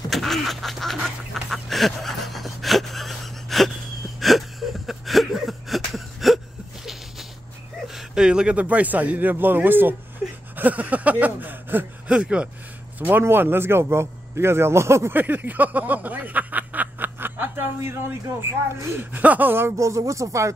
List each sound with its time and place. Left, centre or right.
0.1 s duck: centre
4.2 s a sound: centre
7.9 s a man's voice: centre; by 9.9 s right
10.5 s a sound: right
12.1 s speech: centre
13.0 s a man's voice: right
18.9 s speech: right